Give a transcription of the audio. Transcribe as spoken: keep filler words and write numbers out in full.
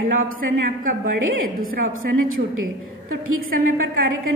पहला ऑप्शन है आपका बड़े, दूसरा ऑप्शन है छोटे। तो ठीक समय पर कार्य करने।